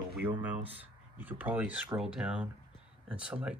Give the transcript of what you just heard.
Wheel mouse, you could probably scroll down and select.